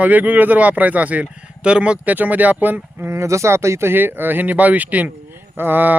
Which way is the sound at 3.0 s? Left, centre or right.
Right.